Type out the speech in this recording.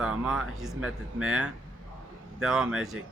Ama hizmet etmeye devam edecek.